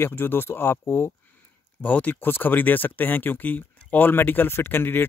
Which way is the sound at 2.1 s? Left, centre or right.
Left.